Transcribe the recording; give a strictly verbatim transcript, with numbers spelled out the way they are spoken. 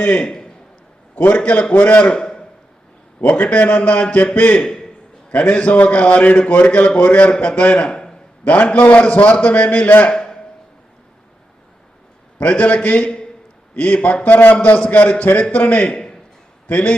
కోరికలు కోరారు. ఒకటేనన్నా అని చెప్పి కనీసం ఒక ఆరేడు కోరికలు కోరారు పెద్ద ఆయన. దాంట్లో వారి స్వార్థం ఏమీ లే. ప్రజలకి ఈ భక్త రామదాస్ గారి చరిత్రని తెలియ.